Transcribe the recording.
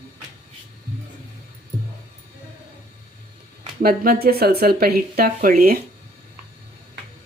ಮಧ್ಯ ಮಧ್ಯೆ ಸ್ವಲ್ಪ ಸ್ವಲ್ಪ ಹಿಟ್ಟು ಹಾಕ್ಕೊಳ್ಳಿ.